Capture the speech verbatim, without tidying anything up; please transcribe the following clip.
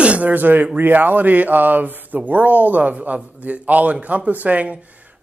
There's a reality of the world, of, of the all-encompassing.